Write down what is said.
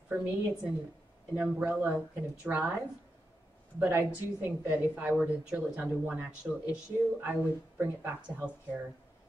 For me, it's an umbrella kind of drive, but I do think that if I were to drill it down to one actual issue, I would bring it back to healthcare.